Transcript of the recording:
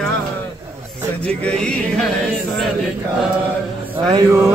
सज गई है सरकार।